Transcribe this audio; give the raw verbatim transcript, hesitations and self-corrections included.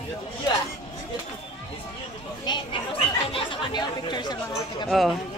Ne, tapos ito na sa kanya picture sa mga taga. Oo.